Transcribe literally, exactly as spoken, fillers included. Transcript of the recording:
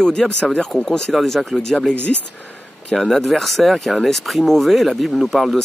Au diable, ça veut dire qu'on considère déjà que le diable existe, qu'il y a un adversaire, qu'il y a un esprit mauvais. La Bible nous parle de